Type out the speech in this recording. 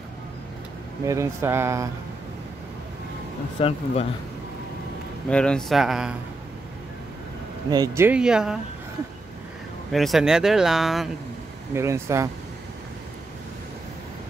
Meron sa, saan pa ba? Meron sa Nigeria. Meron sa Netherlands. Meron sa